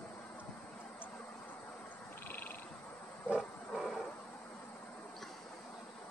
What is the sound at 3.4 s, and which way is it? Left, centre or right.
Music, centre.